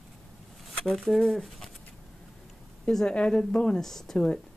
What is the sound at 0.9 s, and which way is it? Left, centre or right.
Speech, centre.